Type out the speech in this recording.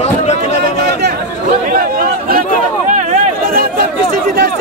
Bırakın adamı.